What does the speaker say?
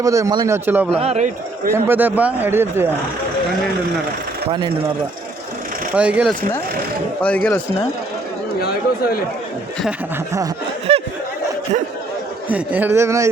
మళ్ళీ నేను వచ్చే లోపల. రైట్. ఏం పెద్దప్ప, ఎటు చెప్తే? 12.5. 12.5. 15 కేలు వస్తుందా? 15 కేలు వస్తుందా? ఎటు చెప్పినా?